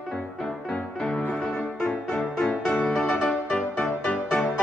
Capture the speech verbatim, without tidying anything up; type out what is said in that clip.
(no speech)